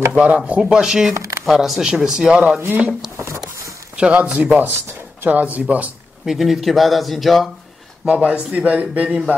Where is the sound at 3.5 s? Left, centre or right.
Right.